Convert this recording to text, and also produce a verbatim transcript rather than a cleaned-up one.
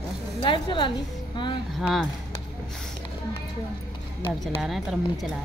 Live चला ली। हाँ हाँ, लाइव चला रहे हैं, तेरा मुंह चला।